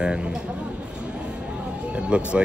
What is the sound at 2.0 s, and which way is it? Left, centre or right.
Speech, right.